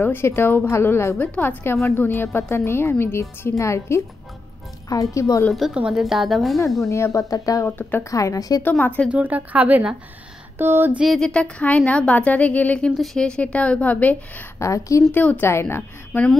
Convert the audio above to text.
সেটাও ভালো লাগবে। তো আজকে আমার ধনিয়া পাতা নেই, আমি দিচ্ছি না আর কি। আর কি বলো তো, তোমাদের দাদা ভাই না ধনিয়া পাতাটা অতটা খায় না, সে তো মাছের ঝোলটা খাবে না। তো যে যেটা খায় না বাজারে গেলে কিন্তু সে সেটা ওইভাবে কিনতেও চায় না, মানে।